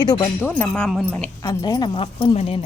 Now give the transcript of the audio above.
ಇದು ಬಂದು ನಮ್ಮ ಅಮ್ಮನ ಮನೆ, ಅಂದರೆ ನಮ್ಮ ಅಪ್ಪನ ಮನೆ.